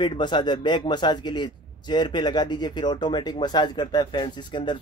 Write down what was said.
Massager back massage के लिए chair पे लगा दीजिए, फिर ऑटोमेटिक मसाज करता है फ्रेंड्स। इसके अंदर।